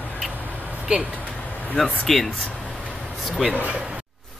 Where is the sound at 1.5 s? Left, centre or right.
Left.